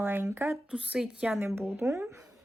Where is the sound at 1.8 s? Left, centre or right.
Right.